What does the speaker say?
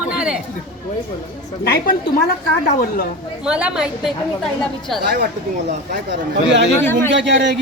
होणार आहे. नाही, पण तुम्हाला का डावललं? मला माहित नाही, तुम्ही ताईला विचारा. काय वाटतं तुम्हाला, काय कारण आहे? अभी आगे की भूमिका क्या रहेगी?